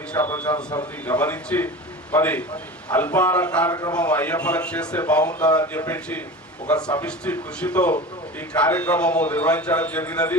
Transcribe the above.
దీక్షా ప్రచార సమితి గమనించి మరి అల్పాహార కార్యక్రమం అయ్యప్పలకు చేస్తే బాగుంటుందని చెప్పేసి ఒక సమిష్టి కృషితో ఈ కార్యక్రమము నిర్వహించడం జరిగినది.